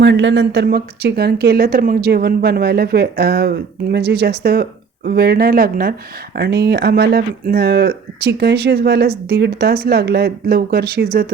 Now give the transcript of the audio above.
म्हटलं नंतर मग चिकन केलं तर मग जेवण बनवायला म्हणजे जास्त वेळ नाही लागणार. आणि आम्हाला चिकन शिजवायलाच 1.5 तास लागला आहे, लवकर शिजत.